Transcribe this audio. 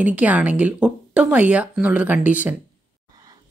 എനിക്കാണെങ്കിൽ ഒട്ടും വയ്യ എന്നുള്ളൊരു കണ്ടീഷൻ.